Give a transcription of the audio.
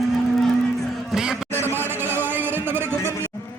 പ്രിയപ്പെട്ട നിർമ്മാണങ്ങളുമായി വരുന്നവർക്ക് മുന്നിൽ.